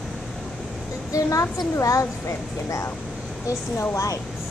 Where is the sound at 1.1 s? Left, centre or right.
Left.